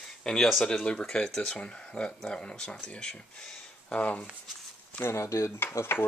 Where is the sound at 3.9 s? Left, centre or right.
Left.